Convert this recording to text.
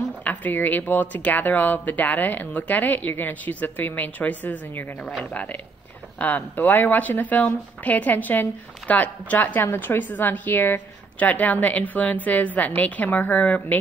After you're able to gather all of the data and look at it, you're going to choose the three main choices and you're going to write about it. But while you're watching the film, pay attention, jot down the choices on here, jot down the influences that make him or her make